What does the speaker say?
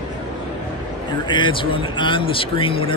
Your ads run on the screen, whatever.